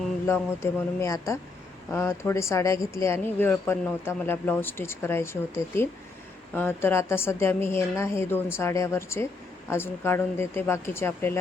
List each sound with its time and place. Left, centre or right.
0.3 s speech: centre